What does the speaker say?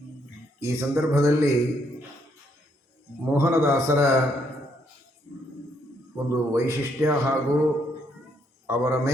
ಈ ಸಂದರ್ಭದಲ್ಲಿ ಮೋಹನದಾಸರ ಒಂದು ವೈಶಿಷ್ಟ್ಯ ಹಾಗೂ ಅವರ.